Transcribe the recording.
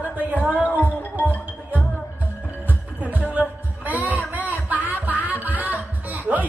นัตยาโอ้โหนัตยา คิดถึงจังเลย แม่แม่ป้าป้าป้าแม่ เฮ้ย